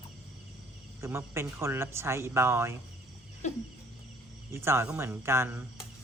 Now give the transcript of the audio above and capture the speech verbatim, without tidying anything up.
ถึงมาเป็นคนรับใช้อีบอย อีจอยก็เหมือนกัน